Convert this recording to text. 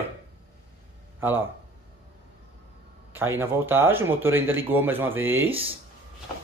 Olha lá. Caindo a voltagem, o motor ainda ligou mais uma vez.